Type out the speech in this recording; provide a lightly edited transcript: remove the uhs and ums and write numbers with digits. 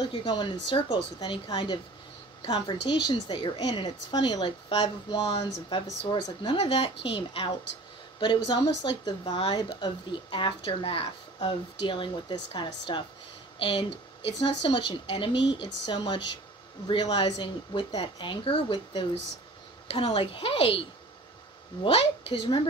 Like you're going in circles with any kind of confrontations that you're in. And it's funny, like Five of Wands and Five of Swords, like none of that came out, but it was almost like the vibe of the aftermath of dealing with this kind of stuff. And it's not so much an enemy, it's so much realizing with that anger, with those kind of like, hey, what? Because remember,